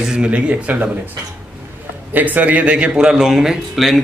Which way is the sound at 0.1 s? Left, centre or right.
Centre.